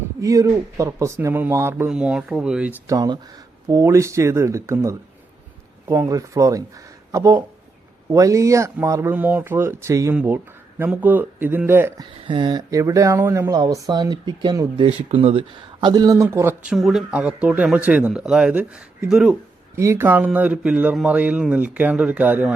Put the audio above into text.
ഈ ഒരു പർപ്പസ് നമ്മൾ മാർബിൾ മോട്ടർ ഉപയോഗിച്ചിട്ടാണ് പോളിഷ് ചെയ്ത് എടുക്കുന്നത് കോൺക്രീറ്റ് ഫ്ലോറിങ്. അപ്പോൾ വലിയ മാർബിൾ മോട്ടർ ചെയ്യുമ്പോൾ നമുക്ക് ഇതിന്റെ എവിടെയാണോ നമ്മൾ അവസാനിപ്പിക്കാൻ ഉദ്ദേശിക്കുന്നത് അതിൽ നിന്നും കുറച്ചും കൂടി അകത്തോട്ട് നമ്മൾ ചെയ്യുന്നുണ്ട്. അതായത് ഇതൊരു ഈ കാണുന്ന ഒരു പില്ലർ മറയിൽ നിൽക്കേണ്ട ഒരു കാര്യമാണ്.